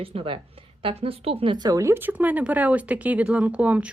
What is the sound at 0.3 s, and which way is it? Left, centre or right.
Speech, right.